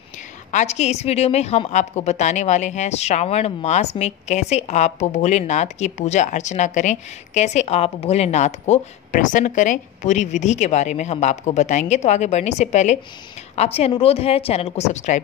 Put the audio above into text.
आज की इस वीडियो में हम आपको बताने वाले हैं श्रावण मास में कैसे आप भोलेनाथ की पूजा अर्चना करें, कैसे आप भोलेनाथ को प्रसन्न करें, पूरी विधि के बारे में हम आपको बताएंगे। तो आगे बढ़ने से पहले आपसे अनुरोध है, चैनल को सब्सक्राइब।